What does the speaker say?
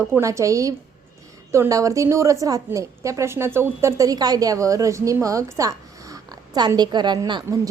कोणाच्याही तोंडावरती नूरच राहत नाही. त्या प्रश्नाचं उत्तर तरी काय द्यावं? रजनी मग चांदेकरांना म्हणजे.